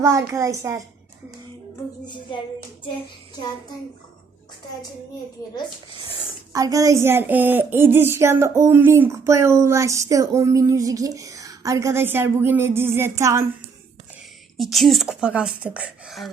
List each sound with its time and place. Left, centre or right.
0.0 s speech: centre
2.0 s a woman's voice: centre
6.5 s speech: centre
14.6 s a woman's voice: centre